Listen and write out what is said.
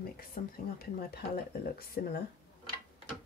Mix something up in my palette that looks similar.